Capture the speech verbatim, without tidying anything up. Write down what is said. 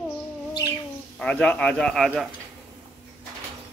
आजा आजा आजा।